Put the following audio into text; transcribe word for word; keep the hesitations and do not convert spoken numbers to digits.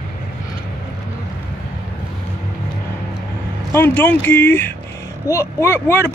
I'm Donkey. What? Where? Where the?